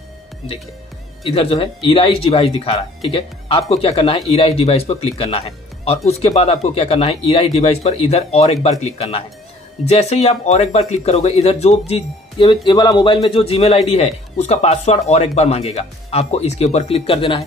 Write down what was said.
देखिए इधर जो है इराइज डिवाइस दिखा रहा है, ठीक है। आपको क्या करना है, इराइज डिवाइस पर क्लिक करना है और उसके बाद आपको क्या करना है, इराइज डिवाइस पर इधर और एक बार क्लिक करना है। जैसे ही आप और एक बार क्लिक करोगे, इधर जो ये वाला मोबाइल में जो जीमेल आईडी है उसका पासवर्ड और एक बार मांगेगा, आपको इसके ऊपर क्लिक कर देना है।